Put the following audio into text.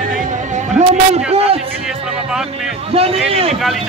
वो मुल्क के लिए इस्लामाबाद में रैली निकाली।